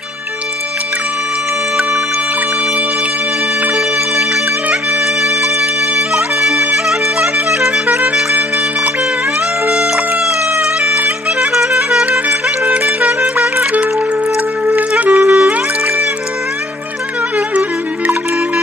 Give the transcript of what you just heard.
(no speech)